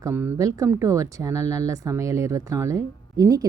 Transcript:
Welcome to our channel நல்ல சமையல் 24. இன்றைக்கி